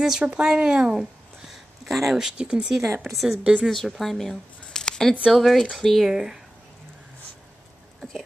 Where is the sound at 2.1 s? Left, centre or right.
Centre.